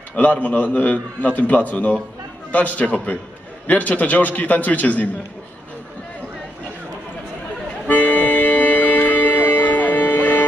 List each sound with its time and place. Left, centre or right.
0.1 s a man's voice: left
7.8 s music: left